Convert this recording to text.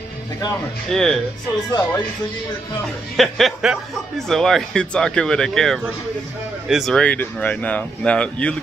The camera? Yeah. So what's up? Why are you talking with the camera? He said, why are you talking with a camera? It's raining right now. Now, you